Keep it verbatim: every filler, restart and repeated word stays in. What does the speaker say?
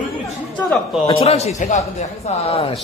얼굴이 진짜 작다. 아, 초랑 씨, 제가 근데 항상.